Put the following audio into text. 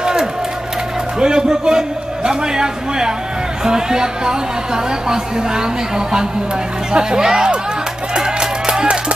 Guyub rukun, damai ya semua ya. Setiap tahun acaranya pasti rame kalau Pantura ini saya.